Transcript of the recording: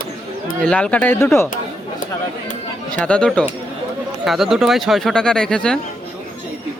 এই লাল কাটা এই দুটো, সাদা দুটো, সাদা দুটো ভাই 600 টাকা রেখেছে।